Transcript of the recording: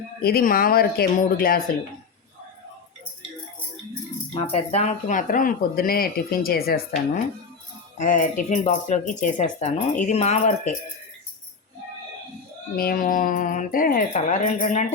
ఇది మా వరకే 3 గ్లాసులు. మా పెద్దామకి మాత్రం పొద్దున్నే టిఫిన్ చేసేస్తాను, టిఫిన్ బాక్స్లోకి చేసేస్తాను. ఇది మా వరకే. మేము అంటే తలా రెండు రెండు అంటే.